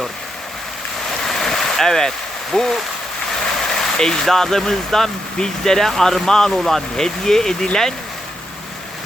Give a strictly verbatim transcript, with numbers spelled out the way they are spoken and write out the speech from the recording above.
Evet, bu ecdadımızdan bizlere armağan olan, hediye edilen.